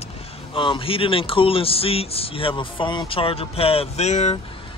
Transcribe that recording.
Heated and cooling seats. You have a phone charger pad there.